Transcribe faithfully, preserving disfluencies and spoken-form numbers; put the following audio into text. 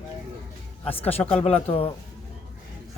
আজকে সকালবেলা তো।